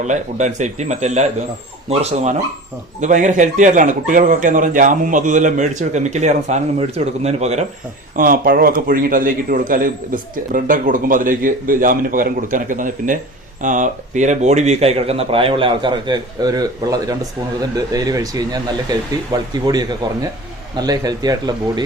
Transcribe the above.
Food and safety മറ്റെല്ലാ ഇത് 100%. ഇത് ഭയങ്കര ഹെൽത്തി ആയിട്ടുള്ളതാണ്. കുട്ടികൾക്കൊക്കെ എന്ന് പറഞ്ഞാൽ ജാമും അതും ഇതെല്ലാം മേടിച്ച് കെമിക്കൽ ചേർന്ന സാധനങ്ങൾ മേടിച്ചു കൊടുക്കുന്നതിന് പകരം പഴമൊക്കെ പുഴുങ്ങിയിട്ട് അതിലേക്ക് ഇട്ട് കൊടുക്കുക, അല്ലെങ്കിൽ ബിസ്ക്കറ്റ് ബ്രെഡൊക്കെ കൊടുക്കുമ്പോൾ അതിലേക്ക് ജാമിന് പകരം കൊടുക്കാനൊക്കെ തന്നെ. പിന്നെ തീരെ ബോഡി വീക്കായി കിടക്കുന്ന പ്രായമുള്ള ആൾക്കാർക്കൊക്കെ ഒരു വെള്ളം 2 സ്പൂൺ വീതം ഡെയിലി കഴിച്ചു കഴിഞ്ഞാൽ നല്ല ഹെൽത്തി, ബൾക്കി ബോഡിയൊക്കെ കുറഞ്ഞ് നല്ല ഹെൽത്തി ആയിട്ടുള്ള ബോഡി.